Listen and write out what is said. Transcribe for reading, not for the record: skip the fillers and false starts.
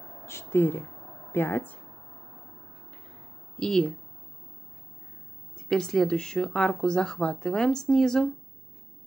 4, 5. И теперь следующую арку захватываем снизу.